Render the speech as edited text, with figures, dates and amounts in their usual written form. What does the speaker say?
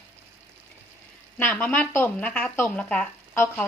น้ำมาม่าต้มนะคะต้มแล้วก็เอาเขา